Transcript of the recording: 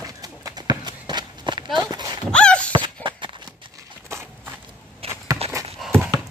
Nope. Oh!